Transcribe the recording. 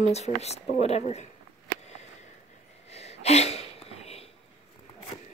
First, but whatever.